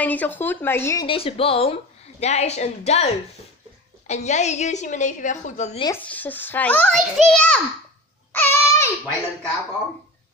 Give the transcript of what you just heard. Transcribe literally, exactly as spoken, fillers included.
Niet zo goed, maar hier in deze boom, daar is een duif. En jij, jullie zien mijn neefje wel goed, want licht schijnt. Oh, ik zie hem! Hey! Quay lên cao con.